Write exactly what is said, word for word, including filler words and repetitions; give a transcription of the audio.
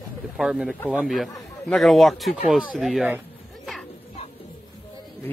Department of Colombia. I'm not going to walk too close to the uh,